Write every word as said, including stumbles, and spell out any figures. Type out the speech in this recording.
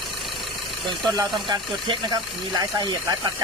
เบื้องต้นเราทำการตรวจเช็คนะครับ มีหลายสาเหตุหลายปัจจัย